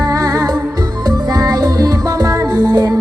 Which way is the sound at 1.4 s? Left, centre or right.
Right.